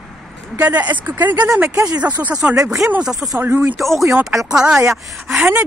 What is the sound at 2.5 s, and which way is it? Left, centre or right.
Speech, right.